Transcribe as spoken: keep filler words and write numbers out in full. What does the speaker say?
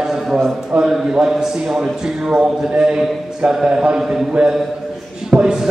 Of uh, udder you like to see on a two-year-old today. It's got that height and width. She places.